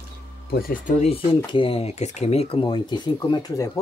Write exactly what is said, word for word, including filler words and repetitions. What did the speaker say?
Pues esto dicen que, que es que mide como veinticinco metros de